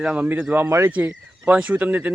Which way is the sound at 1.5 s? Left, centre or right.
Centre.